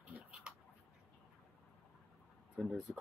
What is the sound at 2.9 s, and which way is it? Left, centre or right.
Speech, centre.